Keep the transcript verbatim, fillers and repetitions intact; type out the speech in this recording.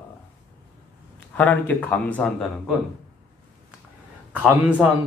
하나님께 감사한다는 건 감사한.